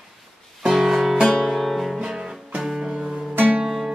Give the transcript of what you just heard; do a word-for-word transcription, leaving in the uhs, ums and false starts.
(no speech)